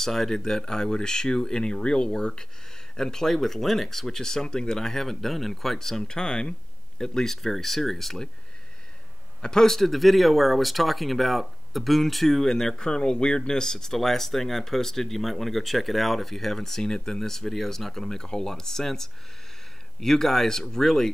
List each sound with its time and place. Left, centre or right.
0.0 s speech: centre
9.4 s speech: centre